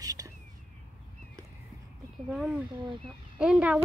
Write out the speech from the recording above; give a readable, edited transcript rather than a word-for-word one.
And that.